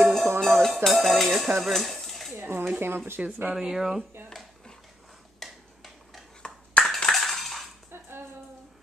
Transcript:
Pulling all the stuff out of your cupboards when we came up when she was about a year old. Yep. Uh-oh.